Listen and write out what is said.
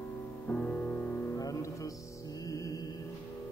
And the sea.